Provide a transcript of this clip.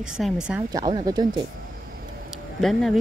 Chiếc xe 16 chỗ nè cô chú anh chị. Đến.